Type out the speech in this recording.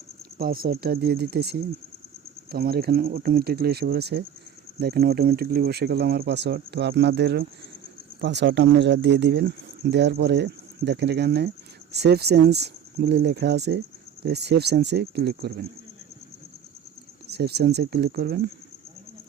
পাসওয়ার্ডটা দিয়ে দিতেছি। তো আমার এখানে অটোমেটিকলি এসে পড়েছে। দেখেন, অটোমেটিকলি বসে গেল আমার পাসওয়ার্ড। তো আপনাদের পাসওয়ার্ড আপনারা দিয়ে দিবেন। দেওয়ার পরে দেখেন, এখানে সেভ চেঞ্জ বলে লেখা আছে। তো সেভ চেঞ্জে ক্লিক করবেন। সেভ চেঞ্জে ক্লিক করবেন।